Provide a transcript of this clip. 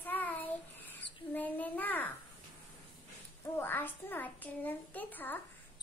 हाय, मैंने ना वो आज ना चिल्ड्रंस डे था।